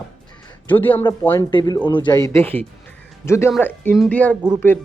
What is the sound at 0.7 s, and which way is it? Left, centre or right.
Speech, centre.